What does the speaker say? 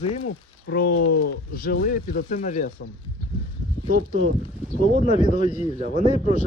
Зиму прожили під оцим навісом. Тобто холодна відгодівля. Вони прожили.